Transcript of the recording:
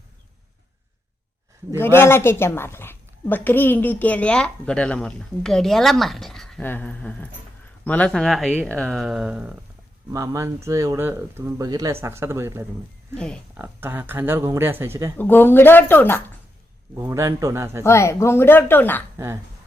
गड्याला त्याच्या मारला, बकरी हिंडी केल्या. गड्याला मारला. गड्याला मारला. हा हा हा हा मला सांगा आई, मामांचं एवढं तुम्ही बघितलंय, साक्षात बघितलंय तुम्ही. होय. खांद्यावर घोंगडे असायचे काय? घोंगडं टोना. घोंगडा आणि टोना असायचा. होय, घोंगडं टोना. हा.